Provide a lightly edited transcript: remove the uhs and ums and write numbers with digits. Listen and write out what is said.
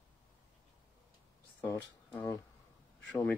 Just thought I'll show me.